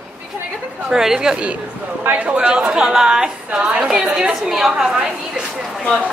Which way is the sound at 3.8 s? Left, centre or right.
Centre.